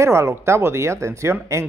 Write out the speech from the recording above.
Pero al octavo día, atención, en